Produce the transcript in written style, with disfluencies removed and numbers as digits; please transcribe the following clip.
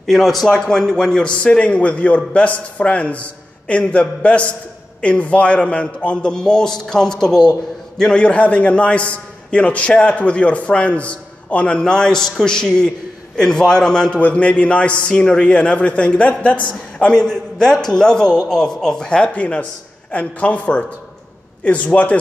It's like when you're sitting with your best friends in the best environment, on the most comfortable, you're having a nice, chat with your friends on a nice, cushy environment with maybe nice scenery and everything. That level of happiness and comfort is what is